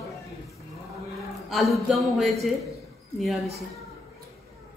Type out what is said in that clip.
আলুর দমও হয়েছে নিরামিষে।